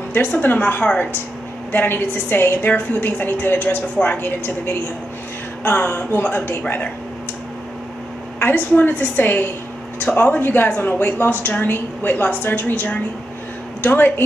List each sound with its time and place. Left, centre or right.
0.1 s a woman's voice: left
2.6 s a woman's voice: left
8.4 s a woman's voice: left